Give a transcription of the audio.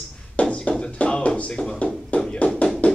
Is equal to tau of sigma WM.